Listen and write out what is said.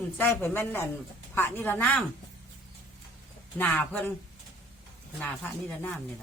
ใส่ไปแม่นอันพระนิรนาม หน้าเพิ่น หน้าพระนิรนามนี่ล่ะ